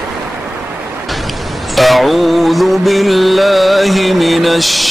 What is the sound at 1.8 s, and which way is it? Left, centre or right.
Music, centre.